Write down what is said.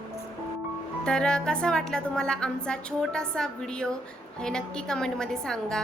तर कसा वाटला तुम्हाला आमचा छोटासा व्हिडिओ हे नक्की कमेंटमध्ये सांगा.